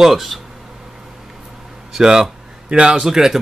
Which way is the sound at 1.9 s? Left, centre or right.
Centre.